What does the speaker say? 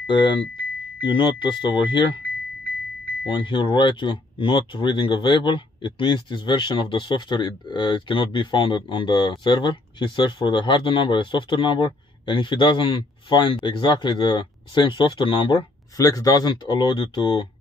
And you noticed over here, when he will write you not reading available, it means this version of the software, it cannot be found on the server. He searched for the hardware number, the software number, and if he doesn't find exactly the same software number, Flex doesn't allow you to